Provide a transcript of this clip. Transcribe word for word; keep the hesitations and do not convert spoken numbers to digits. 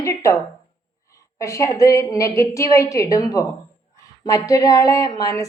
ഇട്ടോ, പക്ഷെ അത് നെഗറ്റീവായിട്ട് ഇടുമ്പോൾ മറ്റൊരാളെ മനസ്സ്.